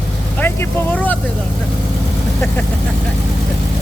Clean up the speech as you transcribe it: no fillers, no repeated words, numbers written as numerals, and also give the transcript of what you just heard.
А які повороти там?